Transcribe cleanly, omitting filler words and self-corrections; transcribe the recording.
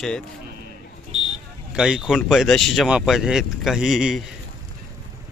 आहेत. काही खोंड पैदाशीच्या मापाचे आहेत, काही.